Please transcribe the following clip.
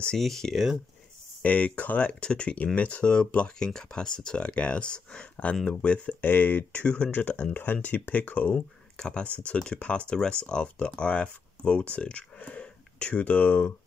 See here, a collector to emitter blocking capacitor, I guess, and with a 220 pico capacitor to pass the rest of the RF voltage to the